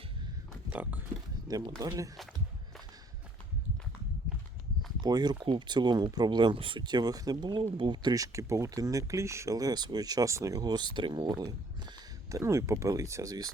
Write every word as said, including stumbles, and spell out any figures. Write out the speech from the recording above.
Так, йдемо далі. По огірку в цілому проблем суттєвих не було. Був трішки павутинний кліщ, але своєчасно його стримували. Та, ну і попелиця, звісно.